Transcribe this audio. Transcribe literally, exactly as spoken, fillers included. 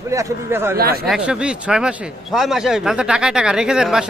একশো বিশ বেচা হবে ভাই। একশো বিশ ছয় মাসে? ছয় মাসে। তাহলে তো টাকায় টাকা রেখে দেন বাসা।